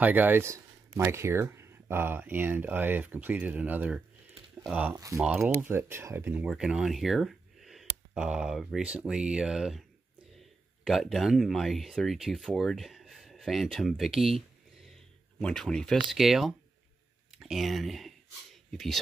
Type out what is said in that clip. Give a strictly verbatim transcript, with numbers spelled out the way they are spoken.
Hi guys, Mike here, uh, and I have completed another uh, model that I've been working on here. Uh, recently uh, got done my thirty-two Ford Phantom Vicky one twenty-fifth scale, and if you